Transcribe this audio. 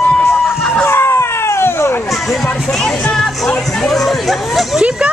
Keep going.